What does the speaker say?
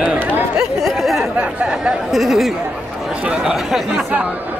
You saw it.